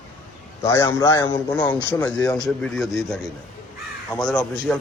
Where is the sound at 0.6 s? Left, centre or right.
Centre.